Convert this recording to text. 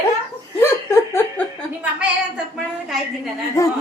ನಿಮ್ಮ ಅಮ್ಮ ಏನೋ ತಪ್ಪು ಮಾಡಿದ್ರೆ ಕಾಯ್ತೀನಿ ನಾನು.